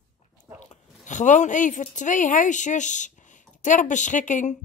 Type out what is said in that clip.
Gewoon even twee huisjes ter beschikking.